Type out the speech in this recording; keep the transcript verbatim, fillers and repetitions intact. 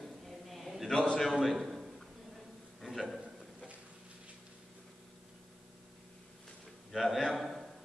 Amen. Did not sell me. Okay. Got it now?